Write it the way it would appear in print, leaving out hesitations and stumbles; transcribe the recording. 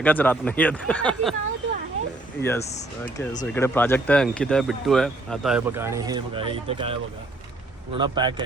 जागाच राहत नाही आहेत. Yes, okay. So इकडे प्राजक्त आहे, अंकित आहे, बिट्टू आहे. आता हे बघा आणि हे बघा, हे इथे काय आहे बघा, पूर्ण पॅक आहे.